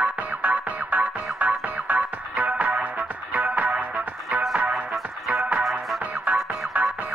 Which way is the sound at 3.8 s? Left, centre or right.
Right.